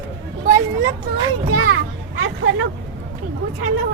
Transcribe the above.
বললো তুই যা, এখনো গুছানো।